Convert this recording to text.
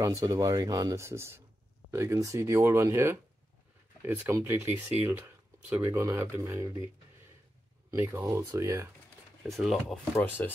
Transfer the wiring harnesses. So you can see the old one here, it's completely sealed, so we're gonna have to manually make a hole. So yeah, it's a lot of process.